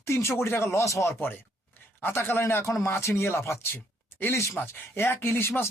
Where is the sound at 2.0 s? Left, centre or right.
Left.